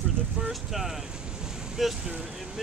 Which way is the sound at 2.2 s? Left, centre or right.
Centre.